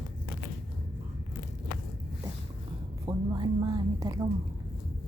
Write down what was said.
แต่ฝนบ่ทันมา มีแต่ลม